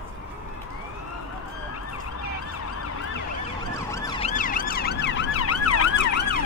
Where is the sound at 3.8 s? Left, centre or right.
Centre; by 6.1 s left.